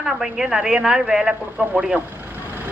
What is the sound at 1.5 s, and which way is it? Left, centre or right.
Speech, centre.